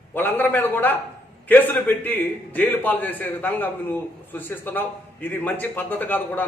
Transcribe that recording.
వాళ్ళందరి మీద కూడా కేసులు పెట్టి జైలు పాలు చేసే విధంగా నువ్వు సృష్టిస్తున్నావు. ఇది మంచి పద్ధతి కాదు కూడా.